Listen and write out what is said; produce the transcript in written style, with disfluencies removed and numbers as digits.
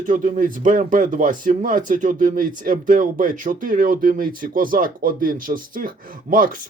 Одиниць, БМП-2 17 одиниць, МТЛБ 4 одиниці, Козак 1 6 цих, Макс.